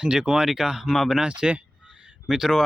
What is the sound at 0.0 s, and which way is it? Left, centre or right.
Speech, centre.